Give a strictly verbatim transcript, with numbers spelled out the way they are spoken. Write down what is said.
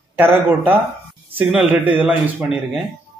Terracotta, signal red இதெல்லாம் use பண்ணியிருக்கேன்.